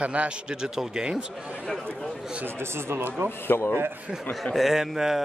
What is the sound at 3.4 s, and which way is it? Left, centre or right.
Speech, left.